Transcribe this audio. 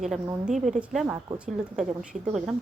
নুন দিয়ে বেটেছিলাম, আর কচুর লতিটা যখন সিদ্ধ করেছিলাম।